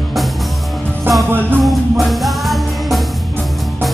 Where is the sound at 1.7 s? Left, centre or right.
Centre.